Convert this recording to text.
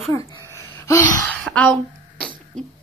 I'll.